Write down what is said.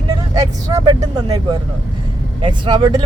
പിന്നെ ഒരു extra ബെഡും തന്നേക്കുമായിരുന്നു. Extra ബെഡിൽ.